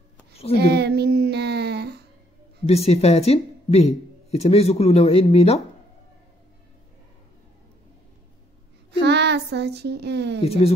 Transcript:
من بصفات به. يتميز كل نوع من خاصة. يتميز.